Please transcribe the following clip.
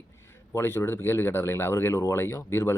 ஓலைச்சுவடி எடுத்து கேள்வி கேட்டார் இல்லைங்களா, அவர் கையில் ஒரு ஓலையும் பீர்பால்.